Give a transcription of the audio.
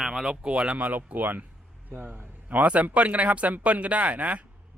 มารบกวนแล้วมารบกวน ใช่ อ๋อ sample ก็ได้ครับ sample ก็ได้นะ